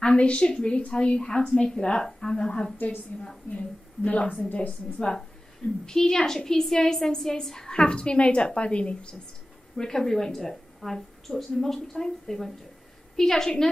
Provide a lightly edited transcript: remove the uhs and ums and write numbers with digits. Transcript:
And they should really tell you how to make it up, and they'll have dosing about, you know, naloxone dosing as well. Paediatric PCAs, MCAs have to be made up by the anaesthetist. Recovery won't do it. I've talked to them multiple times, they won't do it. Paediatric